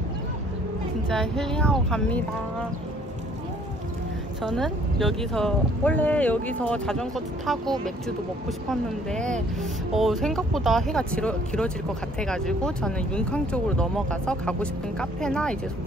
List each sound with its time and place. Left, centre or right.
1.0 s speech: centre
4.6 s speech: centre